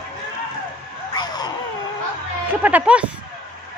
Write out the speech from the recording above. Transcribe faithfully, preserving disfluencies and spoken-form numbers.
Ka pa tapos.